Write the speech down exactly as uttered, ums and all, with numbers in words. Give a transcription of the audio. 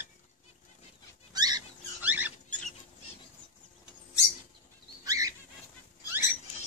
(no speech)